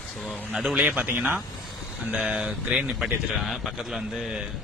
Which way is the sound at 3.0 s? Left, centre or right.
Centre.